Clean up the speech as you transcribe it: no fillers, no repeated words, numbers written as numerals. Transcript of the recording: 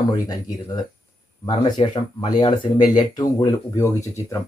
മൊഴി നൽകിയിരുന്നത്. മരണശേഷം മലയാള സിനിമയിൽ ഏറ്റവും കൂടുതൽ ഉപയോഗിച്ച ചിത്രം.